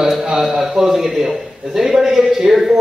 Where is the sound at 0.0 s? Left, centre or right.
Centre.